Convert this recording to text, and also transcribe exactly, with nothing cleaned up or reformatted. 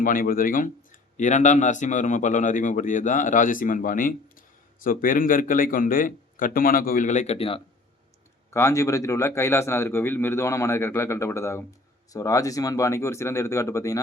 பாணியை பொறுத்த வரைக்கும் இரண்டாம் நரசிம்மவர்ம பல்லவன் அறிமுகப்படுத்தியது தான் ராஜசிம்மன் பாணி. ஸோ பெருங்கற்களை கொண்டு கட்டுமான கோவில்களை கட்டினார். காஞ்சிபுரத்தில் உள்ள கைலாசநாதர் கோவில் மிருதுவான மணற்கற்களால் கட்டப்பட்டதாகும். ஸோ ராஜசிம்மன் பாணிக்கு ஒரு சிறந்த எடுத்துக்காட்டு பார்த்தீங்கன்னா.